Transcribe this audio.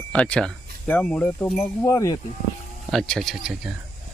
त्यामुळे तो मग वर येते. अच्छा.